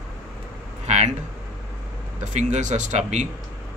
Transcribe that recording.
Hand, the fingers are stubby.